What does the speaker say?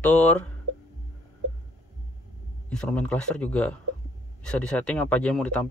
Tur instrumen cluster juga bisa disetting apa aja yang mau ditampilkan.